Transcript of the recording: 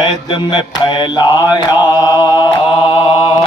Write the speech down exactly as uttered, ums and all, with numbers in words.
में फैलाया।